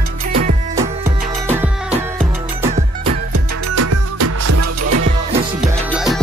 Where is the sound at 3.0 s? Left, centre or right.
Right.